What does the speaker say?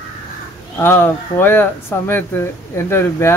ആ പോയ സമയത്ത് എന്റെ ഒരു